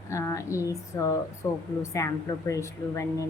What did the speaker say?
ఈ సోపులు, షాంపూలు, పేస్ట్లు ఇవన్నీ.